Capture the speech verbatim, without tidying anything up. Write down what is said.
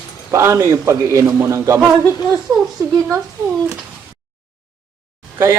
Paano yung pag-iinom mo ng gamot? Kahit na, sir. Sige na, sir. Kaya